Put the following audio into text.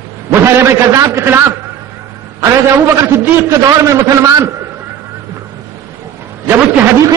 Musaylima कज़्ज़ाब के खिलाफ हज़रत अबू बकर सिद्दीक के दौर में मुसलमान जब उसके हदीक़े।